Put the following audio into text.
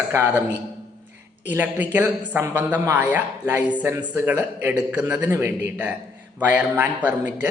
Academy. Electrical സംബന്ധമായ ലൈസൻസുകൾ എടുക്കുന്നതിന് വേണ്ടിയിട്ട് വയർമാൻ പെർമിറ്റ്,